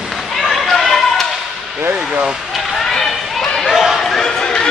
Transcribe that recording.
There you go.